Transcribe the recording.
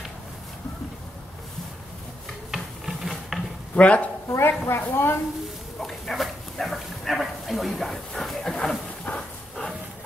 Rat? Correct, rat 1. Okay, Maverick, Maverick, Maverick. I know you got it. Okay, I got him.